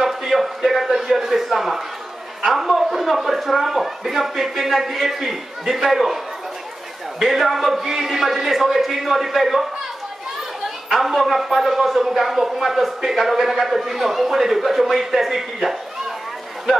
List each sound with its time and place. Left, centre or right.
0.0 s speech: centre
2.6 s a sound: centre
3.7 s a man's voice: centre
10.9 s speech: centre